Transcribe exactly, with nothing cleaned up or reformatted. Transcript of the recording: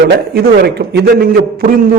இது வரைக்கும் இதை நீங்க புரிந்து.